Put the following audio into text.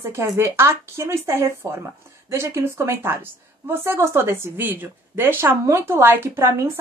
Você quer ver aqui no Esté Reforma? Deixa aqui nos comentários. Você gostou desse vídeo? Deixa muito like pra mim.